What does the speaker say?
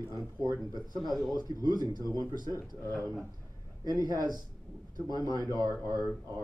Unimportant, but somehow they always keep losing to the 1%. And he has, to my mind, our